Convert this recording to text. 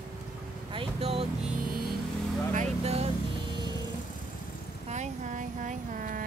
Hi, doggy! Hi, doggy! Hi, hi, hi, hi.